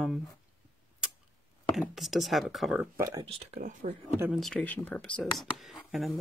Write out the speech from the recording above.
And this does have a cover, but I just took it off for demonstration purposes. And then